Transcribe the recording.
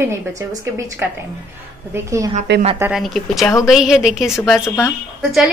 नहीं बजे, उसके बीच का टाइम है। तो देखिए यहाँ पे माता रानी की पूजा हो गई है, देखिए सुबह सुबह। तो चलिए।